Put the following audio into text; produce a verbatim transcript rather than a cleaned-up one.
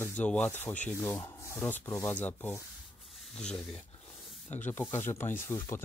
Bardzo łatwo się go rozprowadza po drzewie. Także pokażę Państwu już potem.